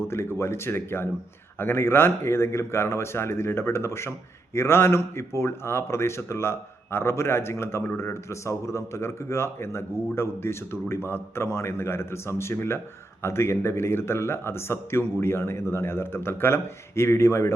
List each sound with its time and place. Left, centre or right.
0.0 s speech: left